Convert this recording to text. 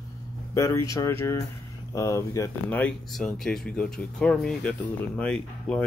Battery charger. We got the night, so in case we go to a car meet, got the little night light.